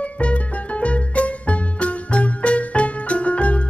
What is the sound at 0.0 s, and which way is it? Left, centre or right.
Music, left.